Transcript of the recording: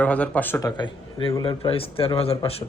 13,500 টাকায়, regular price 13,500।